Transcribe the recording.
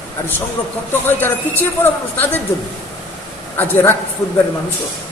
আর সংরক্ষণ তো হয় যারা পিছিয়ে পড়া মানুষ তাদের জন্য। আজকে রাজ পরিবারের মানুষও।